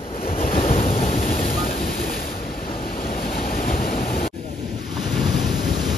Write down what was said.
(no speech)